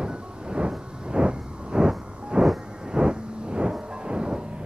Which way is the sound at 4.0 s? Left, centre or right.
Right.